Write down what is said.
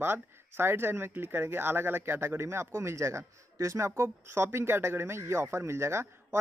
बाद side side में click करेंगे, अलग अलग कैटेगरी में आपको मिल जाएगा। तो इसमें आपको शॉपिंग कैटेगरी में ये ऑफर मिल जाएगा। और